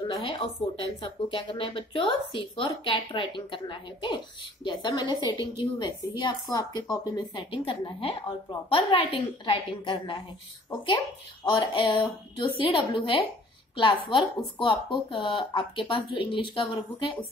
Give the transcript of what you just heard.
करना है और 4 टाइम्स आपको क्या करना है बच्चों, C for cat writing करना है। ओके, जैसा मैंने सेटिंग की हूँ वैसे ही आपको आपके कॉपी में सेटिंग करना है और प्रॉपर राइटिंग करना है। ओके, और जो CW है क्लास वर्क, उसको आपको आपके पास जो इंग्लिश का वर्कबुक है उस